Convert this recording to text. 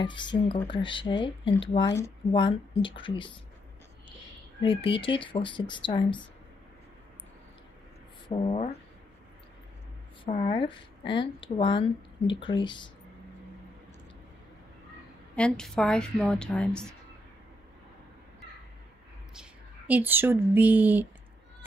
Single crochet and one decrease. Repeat it for 6 times. 4, 5 and 1 decrease, and 5 more times. It should be